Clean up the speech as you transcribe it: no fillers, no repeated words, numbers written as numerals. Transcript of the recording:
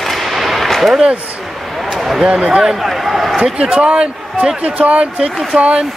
There it is. Again, again. Take your time. Take your time. Take your time.